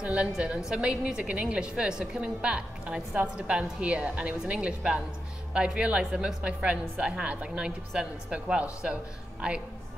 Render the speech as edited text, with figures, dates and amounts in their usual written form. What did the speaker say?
In London, and so made music in English first. So coming back, and I'd started a band here, and it was an English band, but I'd realised that most of my friends that I had, like 90% of them spoke Welsh, so I